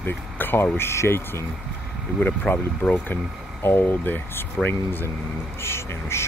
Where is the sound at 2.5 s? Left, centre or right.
Left.